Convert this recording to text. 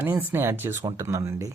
ఆనియన్స్ని యాడ్ చేసుకుంటున్నానండి.